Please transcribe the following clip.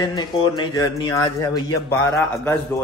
एक और नई जर्नी। आज है भैया 12 अगस्त।